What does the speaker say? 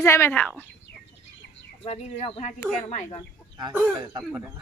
ใช่ไหมเฒ่า วันนี้เราไปหากินแกงหน่อไม้ก่อน อ่ะเปิดตับก่อนนะ